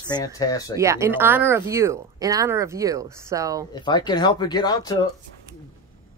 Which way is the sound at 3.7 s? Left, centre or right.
Centre.